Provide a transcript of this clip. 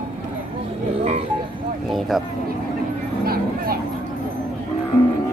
นี่ครับ